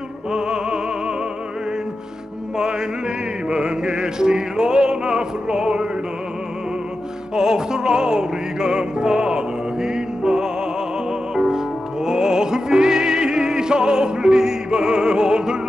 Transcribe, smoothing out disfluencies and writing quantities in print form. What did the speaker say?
Ein. Mein Leben geht still ohne Freude auf traurigem Pfade hinab. Doch wie ich auch liebe und